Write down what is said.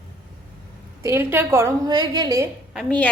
তেলটা গরম হয়ে গেলে আমি